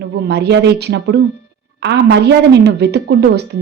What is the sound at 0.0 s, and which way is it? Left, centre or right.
A woman's voice, right.